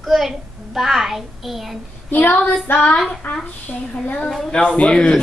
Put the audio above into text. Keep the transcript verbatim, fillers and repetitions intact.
Goodbye and you know the song? I say hello. Now look at the